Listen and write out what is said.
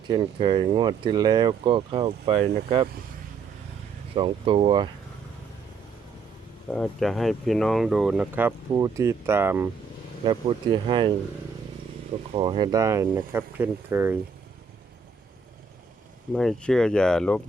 เช่นเคยงวดที่แล้วก็เข้าไปนะครับ สองตัว ก็จะให้พี่น้องดูนะครับ ผู้ที่ตามและผู้ที่ให้ ก็ขอให้ได้นะครับ เช่นเคย ไม่เชื่ออย่าลบ